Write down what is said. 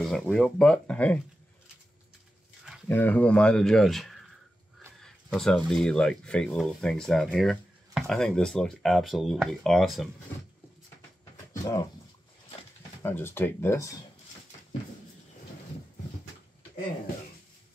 Isn't real, but hey, you know, who am I to judge? Also have the like fake little things down here. I think this looks absolutely awesome. So I just take this and